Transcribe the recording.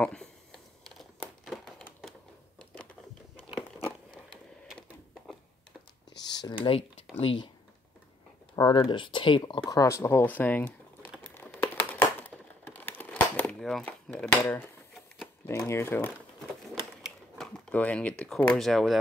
Slightly harder. There's tape across the whole thing. There you go. Got a better thing here, so go ahead and get the cores out without.